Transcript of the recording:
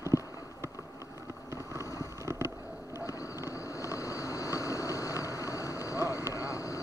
Oh, yeah.